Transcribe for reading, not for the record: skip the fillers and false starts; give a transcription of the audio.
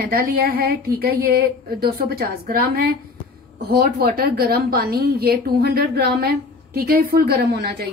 मैदा लिया है, ठीक है, ये 250 ग्राम है। हॉट वाटर, गर्म पानी, ये 200 ग्राम है, ठीक है, फुल गर्म होना चाहिए।